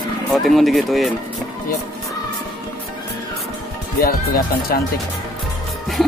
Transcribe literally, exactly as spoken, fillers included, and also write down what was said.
Oh, timun digituin. Yuk. Biar kelihatan cantik.